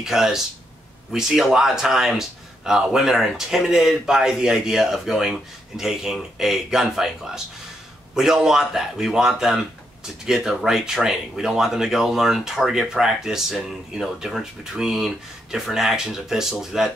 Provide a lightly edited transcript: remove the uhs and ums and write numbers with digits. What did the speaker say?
Because we see a lot of times women are intimidated by the idea of going and taking a gunfighting class. We don't want that. We want them to get the right training. We don't want them to go learn target practice and, you know, difference between different actions of pistols.